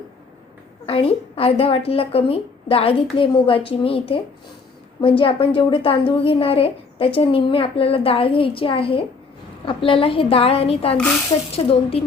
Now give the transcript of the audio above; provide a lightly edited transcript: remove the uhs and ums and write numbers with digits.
आणि अर्ध्या वाटीला कमी डाळ घेतली आहे मुगाची मी इथे. म्हणजे आपण जेवढे तांदूळ घेणार आहे त्याच्या निम्मे आपल्याला डाळ घ्यायची आहे. आपल्याला हे डाळ आणि तांदूळ स्वच्छ 2-3